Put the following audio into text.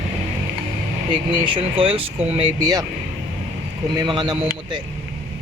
Ignition coils kung may biyak, kung may mga namumuti.